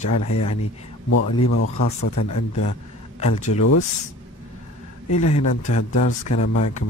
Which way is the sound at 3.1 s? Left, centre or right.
Centre.